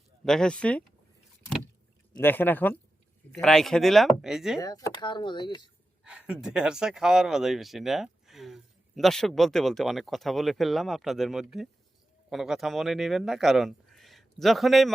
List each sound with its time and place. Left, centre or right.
0.3 s speech: centre
2.1 s speech: centre
4.6 s speech: centre
6.1 s speech: centre